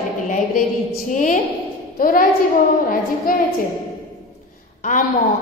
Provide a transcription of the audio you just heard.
એટલે કે લાઇબ્રેરી છે? તો રાજીવ કહે છે, આમ.